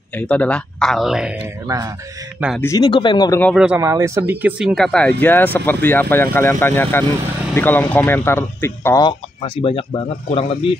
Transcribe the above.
Yaitu adalah Ale. Nah, di sini gue pengen ngobrol-ngobrol sama Ale sedikit singkat aja seperti apa yang kalian tanyakan di kolom komentar TikTok. Masih banyak banget, kurang lebih.